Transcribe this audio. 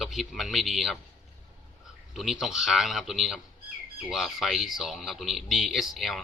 กระพริบมันไม่ดีครับ ตัวนี้ต้องค้างนะครับ ตัวนี้ครับ ตัวไฟที่2ครับ ตัวนี้ DSL.